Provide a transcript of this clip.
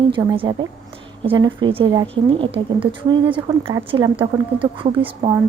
জমে যাবে, এজন্য ফ্রিজে রাখিনি। এটা কিন্তু ছুরি দিয়ে যখন কাটছিলাম তখন কিন্তু খুবই স্পঞ্জ।